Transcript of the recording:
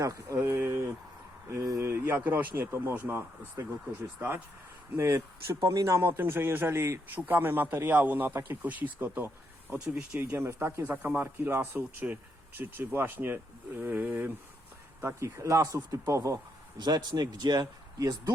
Jak rośnie, to można z tego korzystać. Przypominam o tym, że jeżeli szukamy materiału na takie kosisko, to oczywiście idziemy w takie zakamarki lasu, czy właśnie takich lasów typowo rzecznych, gdzie jest dużo.